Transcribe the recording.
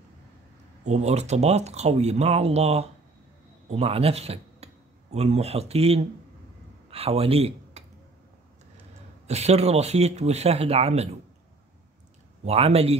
وبارتباط قوي مع الله ومع نفسك والمحيطين حواليك. السر بسيط وسهل عمله وعملي.